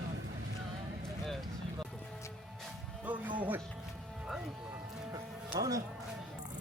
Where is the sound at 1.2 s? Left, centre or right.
Centre.